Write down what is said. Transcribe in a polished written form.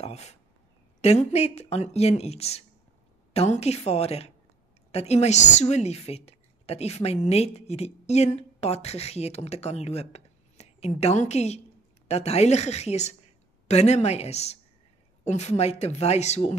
Af. Dink net aan een iets. Dankie Vader dat U my so liefhet, dat U vir my net hierdie een pad gegee het om te kan loop. En dankie dat Heilige Gees binne my is om vir my te wys hoe om